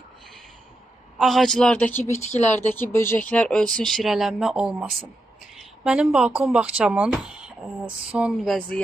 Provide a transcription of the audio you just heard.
Ağaclardakı, bitkilərdəki böcəklər ölsün, şirələnmə olmasın. Mənim balkon bağçamın son vəziyyəti.